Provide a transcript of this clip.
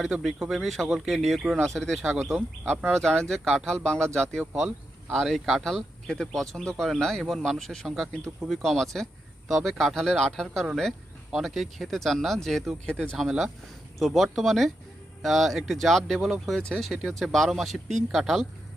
বৃক্ষপ্রেমী সকলকে নিয়োগ্রো নার্সারিতে স্বাগতম। আপনারা জানেন যে কাঁঠাল বাংলার জাতীয় ফল, আর এই কাঁঠাল খেতে পছন্দ করে না এমন মানুষের সংখ্যা কিন্তু খুবই কম আছে। তবে কাঁঠালের আঠার কারণে অনেকেই খেতে চান না, যেহেতু খেতে ঝামেলা। তো বর্তমানে একটি জাত ডেভেলপ হয়েছে, সেটি হচ্ছে 12 মাসি পিঙ্ক কাঁঠাল।